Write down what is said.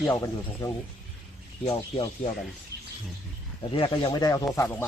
คี่ยวกันอยู่ช่วงนี้ เคี่ยวเคี่ยวเคี่ยวกัน แต่ที่แรกก็ยังไม่ได้เอาโทรศัพท์ออกมา